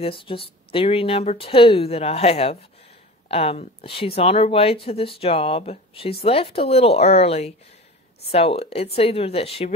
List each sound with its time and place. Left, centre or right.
0.0 s speech: left